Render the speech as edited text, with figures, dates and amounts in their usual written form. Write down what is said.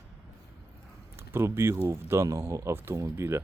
Пробігу в даного автомобіля.